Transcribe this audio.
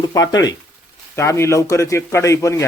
पातळ आहे, तर आम्ही लवकरच एक कढई पण घ्या.